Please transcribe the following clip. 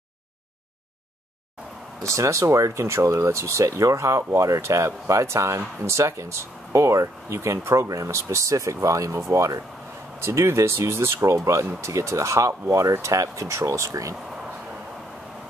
The Sunessa wired controller lets you set your hot water tap by time in seconds, or you can program a specific volume of water. To do this, use the scroll button to get to the hot water tap control screen.